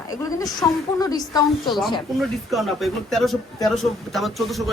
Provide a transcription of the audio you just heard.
এগুলো কিন্তু সম্পূর্ণ ডিসকাউন্ট চলছে। সম্পূর্ণ ডিসকাউন্ট আপু, এগুলো 1300 1300, তারপর 1400।